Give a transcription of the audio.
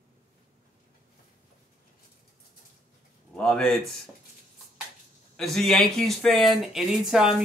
Love it. As a Yankees fan, anytime